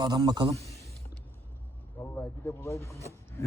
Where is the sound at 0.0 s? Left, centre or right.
Centre.